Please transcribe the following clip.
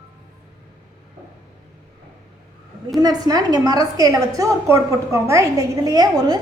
பிகினர்ஸ்னால் நீங்கள் மர ஸ்கேலை வச்சு ஒரு கோடு போட்டுக்கோங்க. இல்லை இதுலேயே ஒரு